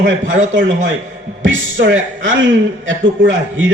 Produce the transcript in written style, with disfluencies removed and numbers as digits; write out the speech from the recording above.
নহয়, ভাৰতৰ নহয়, বিশ্বৰে আন এটুকুৰা হীৰা।